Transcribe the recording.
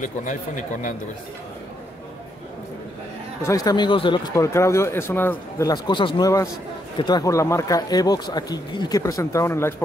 Con iPhone y con Android. Pues ahí está, amigos de Locos por el Audio, es una de las cosas nuevas que trajo la marca Evox aquí y que presentaron en la Expo.